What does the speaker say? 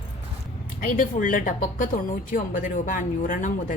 ഇത് ഫുള്ള് ടപ്പൊക്കെ 99 രൂപ, 500 എണ്ണം മുതൽ.